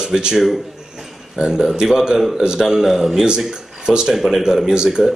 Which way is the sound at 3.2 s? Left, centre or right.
Centre.